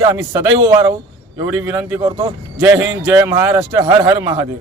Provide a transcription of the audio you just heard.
आम्ही सदैव उभा राहू एवढी विनंती करतो. जय हिंद, जय महाराष्ट्र, हर हर महादेव.